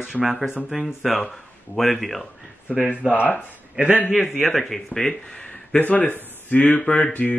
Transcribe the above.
Mac or something. So what a deal. So there's that. And then here's the other Kate Spade. This one is super